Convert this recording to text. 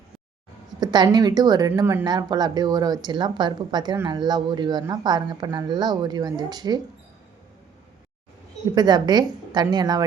இப்போ தண்ணி விட்டு ஒரு 2 மணி நேரம் போல் அப்படியே ஊற வச்சிடலாம். பருப்பு பார்த்திங்கன்னா நல்லா ஊறி வரணும். பாருங்கள், இப்போ நல்லா ஊறி வந்துடுச்சு. இப்போ இதை அப்படியே தண்ணியெல்லாம்.